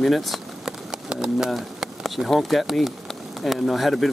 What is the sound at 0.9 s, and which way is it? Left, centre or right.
Clip-clop, centre.